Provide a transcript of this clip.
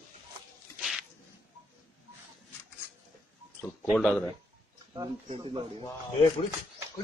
ಸ್ವಲ್ಪ ಕೋಲ್ಡ್ ಆದ್ರೆ.